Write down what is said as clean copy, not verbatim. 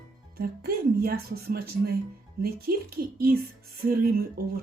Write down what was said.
Таке м'ясо смачне не тільки із сирими овочами.